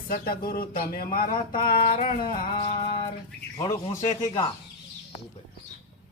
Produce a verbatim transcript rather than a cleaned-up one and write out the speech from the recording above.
સતગુરુ તમે મારા તારણહાર. થોડુંક ઊંચેથી ગા.